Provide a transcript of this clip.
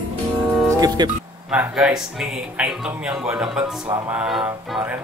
Skip, skip. Nah guys, ini item yang gue dapat selama kemarin.